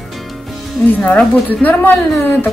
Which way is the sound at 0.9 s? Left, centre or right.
Left.